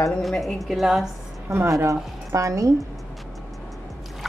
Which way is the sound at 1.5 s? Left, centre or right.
Right.